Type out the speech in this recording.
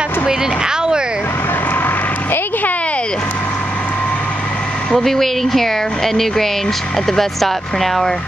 Have to wait an hour. Egghead! We'll be waiting here at Newgrange at the bus stop for an hour.